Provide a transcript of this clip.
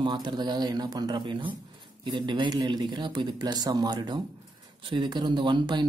மாற்றுறதுக்காக என்ன பண்ணுறேன் அப்படின்னா இதை டிவைடில் எழுதிக்கிறேன். அப்போ இது ப்ளஸ்ஸாக மாறிடும். ஸோ இதுக்கு இந்த 1.